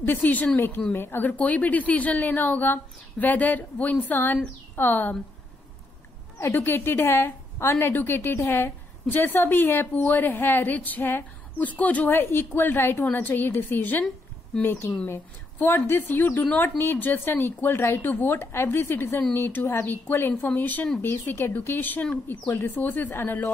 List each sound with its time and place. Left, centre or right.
0.0 s a woman's voice: left
6.5 s a woman's voice: left
22.0 s a woman's voice: centre
23.1 s a woman's voice: left